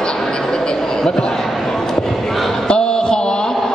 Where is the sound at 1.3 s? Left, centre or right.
Centre.